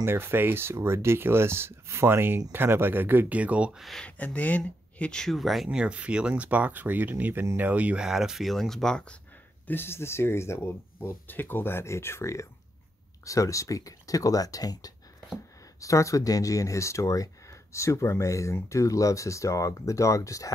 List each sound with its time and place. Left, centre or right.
0.0 s speech: right
4.0 s speech: left
5.1 s speech: centre
5.7 s speech: centre
8.0 s speech: centre
9.7 s speech: left
11.2 s speech: left
15.8 s speech: left